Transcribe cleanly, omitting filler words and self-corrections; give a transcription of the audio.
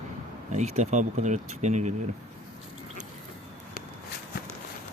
Yani ilk defa bu kadar öttüklerini görüyorum.